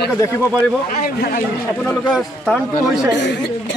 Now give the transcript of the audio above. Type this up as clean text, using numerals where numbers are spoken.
দেখিব পাৰিব আপোনালোকে, স্থানটো হৈছে।